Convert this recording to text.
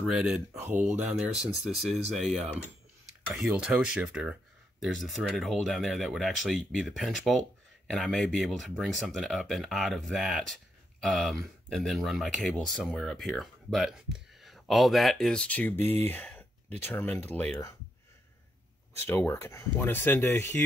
Threaded hole down there, since this is a heel toe shifter, there's the threaded hole down there that would actually be the pinch bolt, and I may be able to bring something up and out of that, and then run my cable somewhere up here. But all that is to be determined later. Still working. Want to send a huge